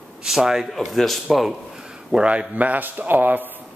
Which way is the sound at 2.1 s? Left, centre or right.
Centre.